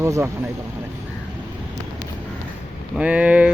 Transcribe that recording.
Roza khanai bang khanai. Mane.